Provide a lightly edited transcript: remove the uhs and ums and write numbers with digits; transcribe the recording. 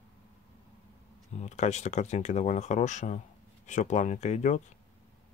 Вот, качество картинки довольно хорошее. Все плавненько идет.